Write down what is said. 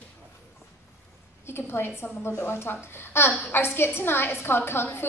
You can play it some a little bit while I talk. Our skit tonight is called Kung Fu.